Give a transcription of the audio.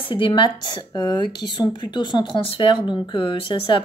C'est des mats qui sont plutôt sans transfert, donc c'est assez.